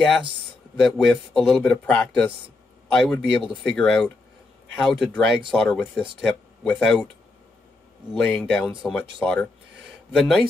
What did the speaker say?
Guess that with a little bit of practice, I would be able to figure out how to drag solder with this tip without laying down so much solder. The nice